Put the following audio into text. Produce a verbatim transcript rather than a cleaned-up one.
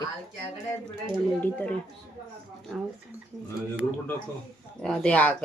ಹಿಡಿತಾರೆ. ಅದೇ.